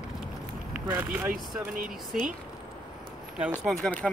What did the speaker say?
Grab the ICE 780C. Now this one's going to come